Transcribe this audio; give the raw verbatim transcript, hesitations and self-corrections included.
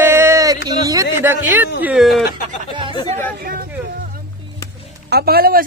Cute, tidak cute, cute. Ang pangalawa.